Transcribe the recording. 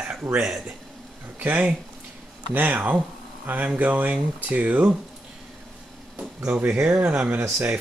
That red. Okay, now I'm going to go over here and I'm going to say